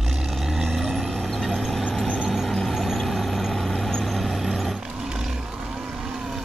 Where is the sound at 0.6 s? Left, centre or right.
Centre.